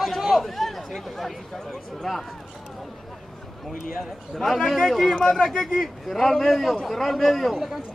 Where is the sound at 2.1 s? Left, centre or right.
Centre.